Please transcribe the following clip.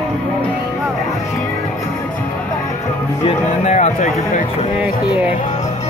You getting in there? I'll take your picture. They're here.